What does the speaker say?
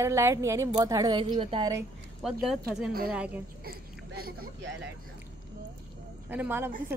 Light नहीं आ रही, बहुत हड़ गई, बता रहे, बहुत गलत फंस गए मेरे आके। Welcome किया है लाइट ने। मैंने मालूम।